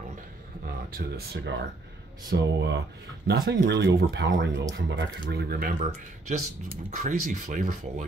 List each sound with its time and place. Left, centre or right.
0.7 s speech: right